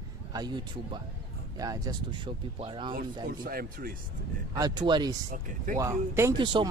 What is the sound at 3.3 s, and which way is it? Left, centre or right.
Speech, right.